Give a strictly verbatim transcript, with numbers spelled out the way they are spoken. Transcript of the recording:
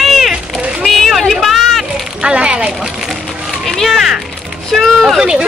มีอยู่ที่บ้าน อะไร อะไรวะ ไอเนี่ยชื่อ เอาขึ้นอีก